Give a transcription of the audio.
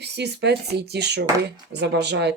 Всі спеції, ті, що ви забажаєте.